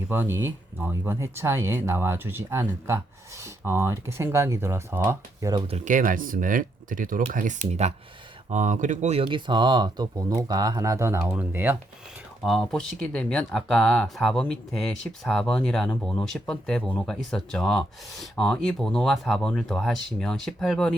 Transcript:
2번이 이번 회차에 나와주지 않을까 이렇게 생각이 들어서 여러분들께 말씀을 드리도록 하겠습니다. 그리고 여기서 또 번호가 하나 더 나오는데요. 보시게 되면 아까 4번 밑에 14번이라는 번호, 10번대 번호가 있었죠. 이 번호와 4번을 더하시면 18번이